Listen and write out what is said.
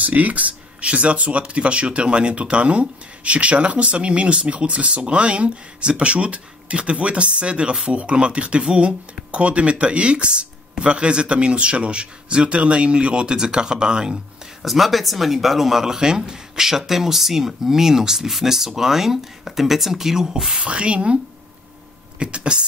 X, שזה הצורת כתיבה שיותר מעניינת אותנו, שכשאנחנו שמים מינוס מחוץ לסוגריים, זה פשוט תכתבו את הסדר הפוך, כלומר תכתבו קודם את ה-x ואחרי זה את המינוס 3. זה יותר נעים לראות את זה ככה בעין. אז מה בעצם אני בא לומר לכם? כשאתם עושים מינוס לפני סוגריים, אתם בעצם כאילו הופכים את